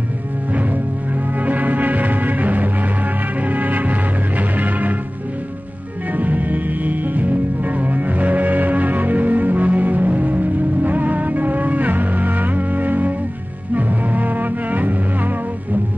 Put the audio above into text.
(no speech)